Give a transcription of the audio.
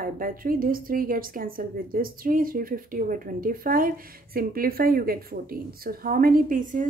5 by 3. This 3 gets cancelled with this 3, 350 over 25. Simplify, you get 14. So how many pieces?